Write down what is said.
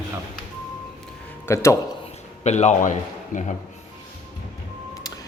ครับ กระจกเป็นรอยนะครับ